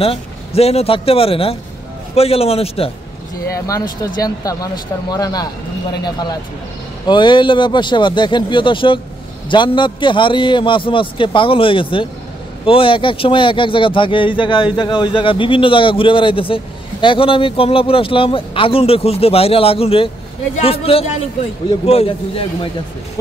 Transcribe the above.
না যে এনে থাকতে পারে না। কই গেল মানুষটা? যে মানুষ তো জ্যান্তা, মানুষ তার মরা না, ঘুম না ফালা। ও এই হলো ব্যাপার সেবা। দেখেন প্রিয় দর্শক, জান্নাতকে হারিয়ে মাসুম আজকে পাগল হয়ে গেছে। ও এক এক সময় এক এক জায়গা থাকে, এই জায়গা এই জায়গা ওই জায়গা, বিভিন্ন জায়গা ঘুরে বেড়াইতেছে। এখন আমি কমলাপুর আসলাম আগুন রে খুঁজতে, ভাইরাল আগুন রে খুঁজতে। ঘুমাইতেছে।